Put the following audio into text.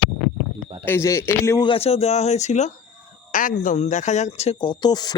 এই যে এই লেবু গাছেও দেওয়া হয়েছিল, একদম দেখা যাচ্ছে কত।